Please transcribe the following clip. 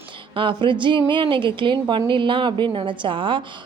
ஃப்ரிட்ஜையுமே அன்றைக்கி க்ளீன் பண்ணிடலாம் அப்படின்னு நினச்சா.